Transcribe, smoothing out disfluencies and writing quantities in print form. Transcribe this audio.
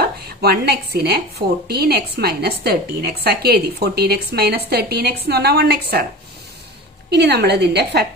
1xനെ 14x minus 13x ആക്കി എഴുതി. 14x minus 13x എന്ന് പറഞ്ഞാൽ 1x ആണ്. ഇനി നമ്മളിതിന്റെ